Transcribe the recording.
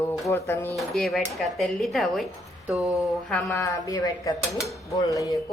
ગોળ તમે 2 વાટકા તેલ લીધા હોય તો આમાં 2 વાટકા તમે ગોળ લઈ શકો.